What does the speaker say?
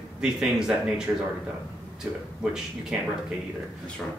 The things that nature has already done to it, which you can't replicate either. That's right.